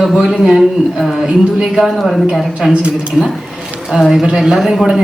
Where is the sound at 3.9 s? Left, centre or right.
Centre.